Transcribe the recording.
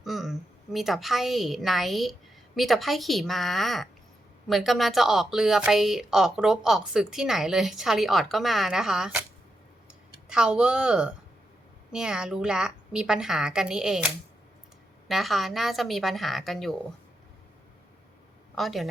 มีแต่ไพ่ Knight มีแต่ไพ่ขี่ม้า เหมือนกำลังจะออกเรือไปออกรบออกศึกที่ไหนเลย Chariot ก็มานะคะ Tower เนี่ยรู้แล้ว มีปัญหากันนี่เองนะคะ น่าจะมีปัญหากันอยู่ อ๋อเดี๋ยวนะ